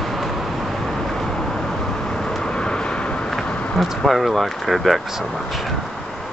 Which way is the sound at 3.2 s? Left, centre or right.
Centre.